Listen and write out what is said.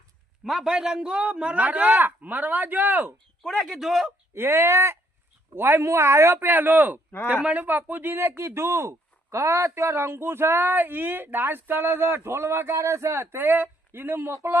માં ભાઈ રંગુ મરવા જો. મરવા જો. કોણે કીધું? એ ઓય, હું આવ્યો પેલો. તે મને બાપુજીને કીધું કે તે રંગુ છે, ઈ ડાન્સ કરે છે, ઢોલ વગાડે છે, તે એને મોકલો.